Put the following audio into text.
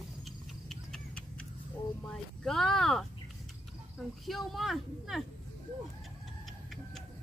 Oh my god. Thằng khiêu mà. Này.